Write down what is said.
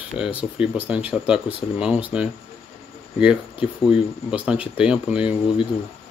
Sofri bastante ataques alemãos, né? Guerra que foi bastante tempo, né? Envolvido.